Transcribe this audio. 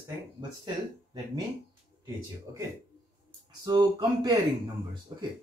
Thing, but still let me teach you. Okay, so comparing numbers. Okay.